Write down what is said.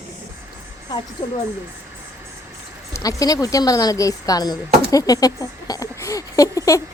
കാച്ചിക്കൊണ്ട് വന്നു. അച്ഛനെ കുറ്റം പറഞ്ഞാണ് ഗെയ്സ് കാണുന്നത്.